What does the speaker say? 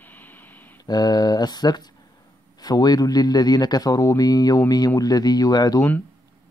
السكت. فويل للذين كفروا من يومهم الذي يوعدون.